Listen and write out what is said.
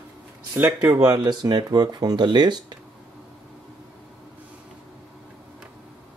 Select your wireless network from the list.